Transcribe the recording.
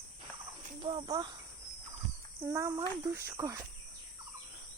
বাবা, নামা দুষ্কর।